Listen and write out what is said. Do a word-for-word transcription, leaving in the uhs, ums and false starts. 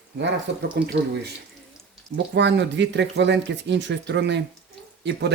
Зараз все проконтролюєш. Буквально дві-три хвилинки з іншої сторони і подаємо.